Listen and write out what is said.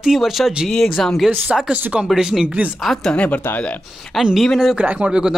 ಪ್ರತಿ ವರ್ಷ JEE ಎಕ್ಸಾಮ್ಗೆ ಸಾಕಷ್ಟು ಕಾಂಪಿಟೇಷನ್ ಇನ್ಕ್ರೀಸ್ ಆಗ್ತಾನೆ ಬರ್ತಾ ಇದೆ. ಆ್ಯಂಡ್ ನೀವೇನಾದರೂ ಕ್ರ್ಯಾಕ್ ಮಾಡಬೇಕು ಅಂತ.